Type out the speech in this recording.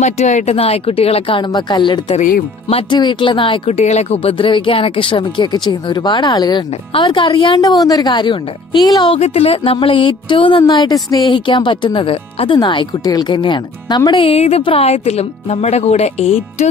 മറ്റുമായിട്ട് നായ്ക്കുട്ടികളെ കാണുമ്പോ കല്ലെടുത്തെറിയും മറ്റു വീട്ടിലെ നായ്ക്കുട്ടികളെയൊക്കെ ഉപദ്രവിക്കാനൊക്കെ ശ്രമിക്കുകയൊക്കെ ചെയ്യുന്ന ഒരുപാട് ആളുകളുണ്ട്. അവർക്ക് അറിയാണ്ട് പോകുന്ന ഒരു കാര്യമുണ്ട്. ഈ ലോകത്തില് നമ്മളെ ഏറ്റവും നന്നായിട്ട് സ്നേഹിക്കാൻ പറ്റുന്നത് അത് നായ്ക്കുട്ടികൾക്ക് തന്നെയാണ്. നമ്മുടെ ഏത് പ്രായത്തിലും നമ്മുടെ കൂടെ ഏറ്റവും